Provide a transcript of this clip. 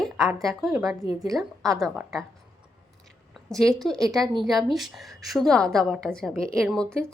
আর দেখো এবার দিয়ে দিলাম আদা বাটা। যেহেতু এটা নিরামিষ, শুধু আদা বাটা যাবে এর মধ্যে।